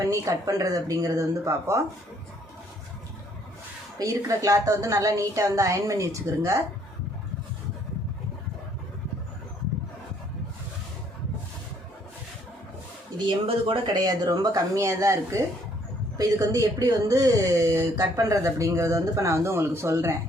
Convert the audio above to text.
பண்ணி கட் பண்ணுறது அப்படிங்கிறத வந்து பார்ப்போம். இப்போ இருக்கிற கிளாத்தை வந்து நல்லா நீட்டாக வந்து அயன் பண்ணி வச்சுக்கிறோங்க. இது 80 கூட கிடையாது, ரொம்ப கம்மியாக தான் இருக்குது. இப்போ இதுக்கு வந்து எப்படி வந்து கட் பண்ணுறது அப்படிங்கிறத வந்து இப்போ நான் வந்து உங்களுக்கு சொல்கிறேன்.